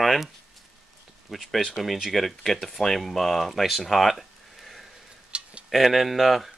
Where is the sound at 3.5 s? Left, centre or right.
Centre.